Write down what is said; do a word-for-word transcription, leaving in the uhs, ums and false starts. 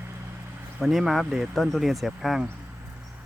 วันนี้มาอัปเดตต้นทุเรียนเสียบข้าง